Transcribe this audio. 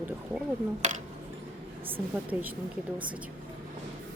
Буде холодно. Симпатичненький досить.